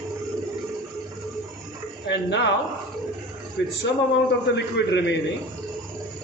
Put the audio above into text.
And now, with some amount of the liquid remaining,